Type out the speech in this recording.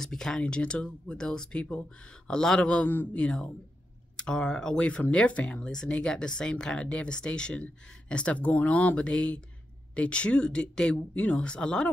Be kind and gentle with those people. A lot of them, you know, are away from their families and they got the same kind of devastation and stuff going on, but they choose, they, you know, a lot of